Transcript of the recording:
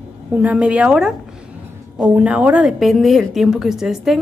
Una media hora o una hora, depende del tiempo que ustedes tengan.